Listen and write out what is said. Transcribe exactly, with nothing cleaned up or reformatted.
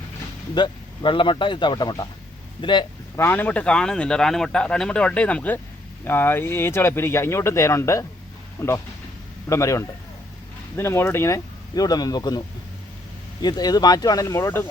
ഇത് വെള്ളമുട്ട, ഇത് തവിട്ടമുട്ട. ഇതിലെ റാണിമുട്ട കാണുന്നില്ല. റാണിമുട്ട റാണിമുട്ട ഉടനെ നമുക്ക് ആ, ഈ ഈച്ചകളെ പിരിക്കാം. ഇങ്ങോട്ടും തേനുണ്ട്, ഉണ്ടോ? ഇവിടം വരെ ഉണ്ട്. ഇതിന് മുകളിലോട്ട് ഇങ്ങനെ ഇതുകൂടെ നമ്മൾ വെക്കുന്നു. ഇത് ഇത് മാറ്റുവാണെങ്കിൽ മുകളിലോട്ട്.